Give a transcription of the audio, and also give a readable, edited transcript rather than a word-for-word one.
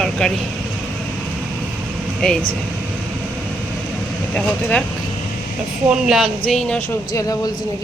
তরকারি এই যে, এটা হতে থাক। ফোন লাগছেই না, সবজিওয়ালা বলছে নাকি।